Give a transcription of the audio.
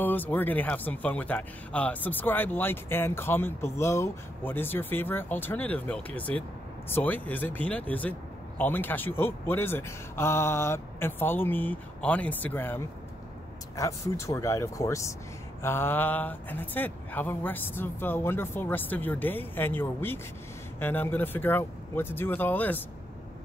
We're gonna have some fun with that. Subscribe, like, and comment below. What is your favorite alternative milk? Is it soy? Is it peanut? Is it almond, cashew, oat? What is it? And follow me on Instagram at Food Tour Guide, of course. And that's it. Have a wonderful rest of your day and your week. And I'm gonna figure out what to do with all this.